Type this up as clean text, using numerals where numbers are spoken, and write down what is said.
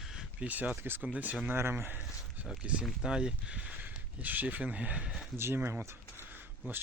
50 з кондиціонерами, всякі сінтаї і шифінги, джими. От.